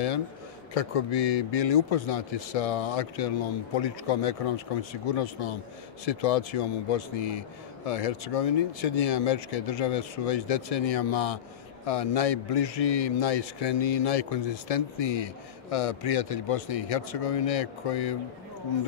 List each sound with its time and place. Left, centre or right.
0.7 s a man's voice: left